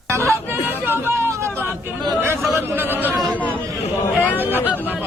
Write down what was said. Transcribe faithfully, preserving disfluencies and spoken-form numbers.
আপনারা সবাই আমার মাকে।